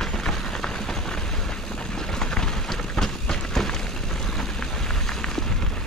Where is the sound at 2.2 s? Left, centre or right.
Centre.